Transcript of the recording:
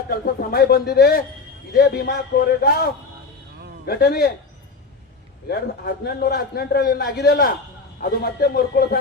ಕೆಲಸ ಸಮಯ ಬಂದಿದೆ. ಇದೇ ಭೀಮಾ ಕೋರೆಗಾಂವ್ ಘಟನೆ 1818ರಲ್ಲಿ ಏನಾಗಿದೆ ಅಲ್ಲ, ಅದು ಮತ್ತೆ ಮರುಕಳಿಸ.